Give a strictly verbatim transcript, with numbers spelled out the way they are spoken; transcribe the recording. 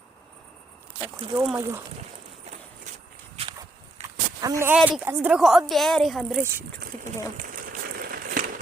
Так, ё-моё. Америка з другого берега, до речі, трохи підемо.